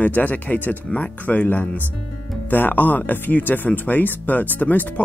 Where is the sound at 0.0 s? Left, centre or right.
Left.